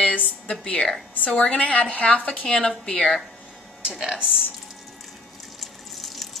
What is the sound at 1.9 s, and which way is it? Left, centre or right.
Speech, left.